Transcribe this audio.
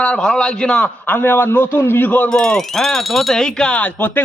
আর ভালো লাগছে না, আমি আবার নতুন বিয়ে করব। হ্যাঁ, তোমার তো এই কাজ প্রত্যেক।